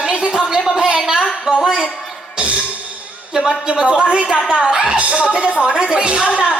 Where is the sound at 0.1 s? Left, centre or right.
Right.